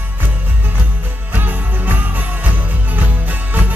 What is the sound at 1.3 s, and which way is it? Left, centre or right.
Jingle bell, right.